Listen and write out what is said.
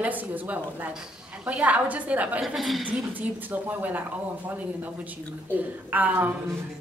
Bless you as well. Like, but yeah, I would just say that. But if it's deep, deep to the point where like, oh, I'm falling in love with you.